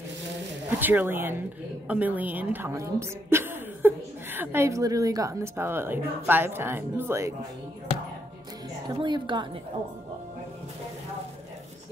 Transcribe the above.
Patrillion a million times. I've literally gotten this palette like 5 times. Like, definitely have gotten it a long, long.